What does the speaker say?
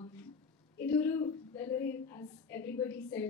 ഇതൊരു വളരെ, as everybody said.